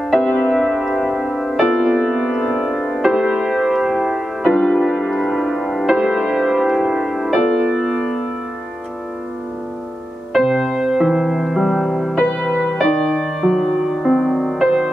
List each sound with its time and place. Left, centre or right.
0.4 s music: centre
4.4 s music: centre
4.8 s music: centre
7.3 s music: centre
10.5 s music: centre
12.2 s music: left
12.5 s music: centre